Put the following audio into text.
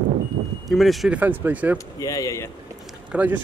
You Ministry of Defence, please, sir? Yeah. Can I just